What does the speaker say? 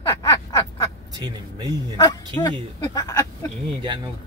10 million a kid. You ain't got no.